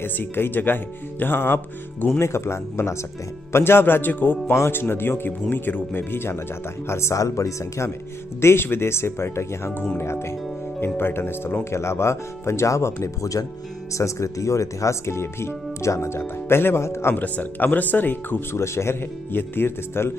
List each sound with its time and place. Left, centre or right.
0.0 s a man's voice: left
2.1 s speech: left
3.5 s a man's voice: left
6.9 s speech: left
8.4 s speech: left
11.0 s a man's voice: left
11.7 s speech: left
17.1 s speech: left
18.6 s speech: left
19.3 s a man's voice: left